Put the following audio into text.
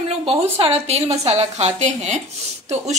हम लोग बहुत सारा तेल मसाला खाते हैं तो उस